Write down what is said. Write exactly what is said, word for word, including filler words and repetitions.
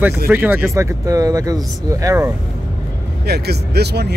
Like freaking like it's like a uh, like a s- arrow. Yeah, because this one here.